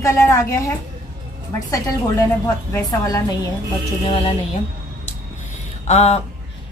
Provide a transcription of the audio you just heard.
Colour आ गया है, but subtle golden है, बहुत वैसा वाला नहीं है, बहुत चुभने वाला नहीं है।